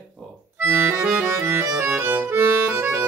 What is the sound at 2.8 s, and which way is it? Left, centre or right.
Accordion, right.